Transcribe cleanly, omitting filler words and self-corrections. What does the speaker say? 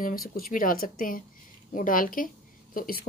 में से कुछ भी डाल सकते हैं, वो डाल के तो इसको।